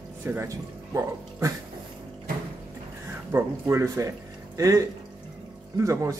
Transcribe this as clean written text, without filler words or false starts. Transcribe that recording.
C'est gratuit. Bon. Bon, vous pouvez le faire. Et nous avons aussi